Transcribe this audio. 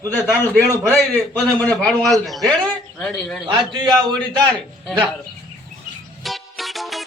તું તારું દેણું ભરાઈ દે, પછી મને ભાડું હાલ દે. Ready? Ready ready. આજથી આ ઓળી તારી. જા.